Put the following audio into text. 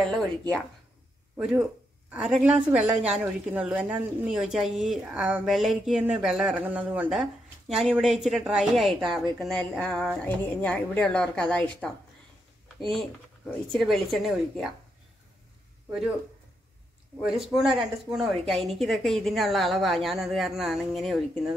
വെള്ളം ഒഴിക്കുക. ഒരു അര ഗ്ലാസ് വെള്ളം ഞാൻ ഒഴിക്കുന്നുള്ളൂ. എന്നാന്ന് ചോദിച്ചാൽ ഈ വെള്ളരിക്കയിൽ നിന്ന് വെള്ളം ഇറങ്ങുന്നത് കൊണ്ട് ഞാനിവിടെ ഇച്ചിരി ഡ്രൈ ആയിട്ടാണ് വെക്കുന്നത്. ഇനി ഞാൻ ഇവിടെയുള്ളവർക്ക് അതാ ഇഷ്ടം. ഇനി ഇച്ചിരി വെളിച്ചെണ്ണ ഒഴിക്കുക. ഒരു സ്പൂണോ 2 സ്പൂണോ ഒഴിക്കുക. എനിക്കിതൊക്കെ ഇതിനുള്ള അളവാണ്, ഞാനത് കാരണമാണ് ഇങ്ങനെ ഒഴിക്കുന്നത്.